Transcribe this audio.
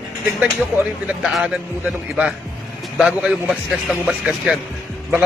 Tignan nyo kung ano yung pinagdaanan muna ng iba bago kayo gumasgas ng gumasgas yan. Mga